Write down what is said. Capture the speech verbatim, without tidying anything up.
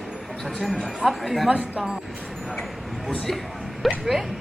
밥 자체는 맛있어. 밥 되게 맛있다. 뭐지? 왜?